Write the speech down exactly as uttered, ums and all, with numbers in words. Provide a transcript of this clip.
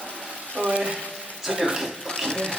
왜? 자, 이렇게. 오케이.